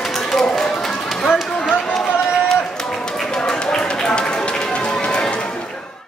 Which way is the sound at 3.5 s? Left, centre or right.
Centre.